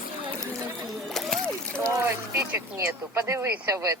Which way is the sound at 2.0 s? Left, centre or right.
Right.